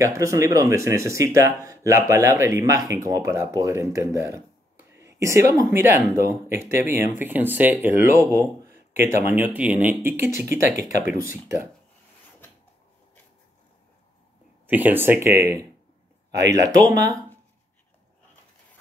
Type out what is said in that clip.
Pero es un libro donde se necesita la palabra y la imagen como para poder entender. Y si vamos mirando bien, fíjense el lobo, qué tamaño tiene y qué chiquita que es Caperucita. Fíjense que ahí la toma.